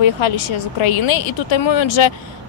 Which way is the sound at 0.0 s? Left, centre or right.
Left.